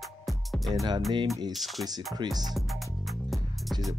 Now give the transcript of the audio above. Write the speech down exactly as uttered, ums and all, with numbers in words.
And her name is Chrissy Chris. She's a